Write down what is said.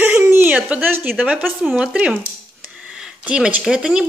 Нет, подожди, давай посмотрим. Тимочка, это не